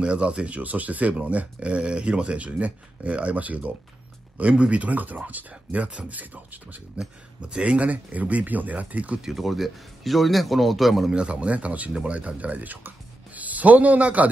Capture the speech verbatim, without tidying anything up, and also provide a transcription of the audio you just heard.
矢沢選手、そして西武のね、えー、蛭間選手にね、えー、会いましたけど、エムブイピー取れんかったな、つって、狙ってたんですけど、って言ってましたけどね。まあ、全員がね、エムブイピーを狙っていくっていうところで、非常にね、この富山の皆さんもね、楽しんでもらえたんじゃないでしょうか。その中で、